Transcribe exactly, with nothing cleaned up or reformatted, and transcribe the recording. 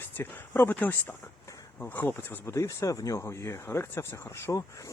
Робите ось так. Хлопець возбудився, в нього є ерекція, все хорошо.